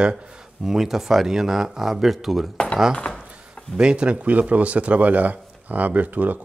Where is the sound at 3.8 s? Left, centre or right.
Centre; by 6.4 s right.